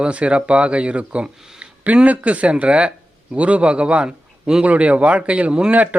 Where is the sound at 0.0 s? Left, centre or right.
Right.